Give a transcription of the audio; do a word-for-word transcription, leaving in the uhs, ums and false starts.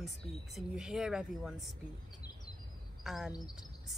Speaks and you hear everyone speak, and.